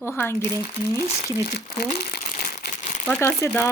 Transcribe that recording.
O hangi renkmiş? Kinetik kum. Bak Asya, daha